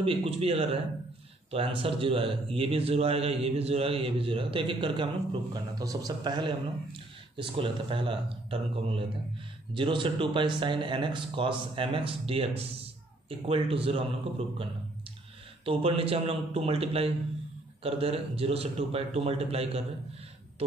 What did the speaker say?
भी कुछ भी अगर रहे तो आंसर जीरो आएगा, ये भी जीरो आएगा, ये भी जीरो आएगा, ये भी जीरो आएगा। तो एक एक करके हम लोग प्रूव करना। तो सबसे पहले हम लोग इसको लेते हैं, पहला टर्म को हम लोग लेते हैं 0 से 2 pi sine n x cos m x d x equal to 0 हम लोग को प्रूव करना। तो ऊपर नीचे हम लोग 2 मल्टीप्लाई कर दे रहे, 0 से 2 पाई 2 मल्टीप्लाई कर रहे। तो।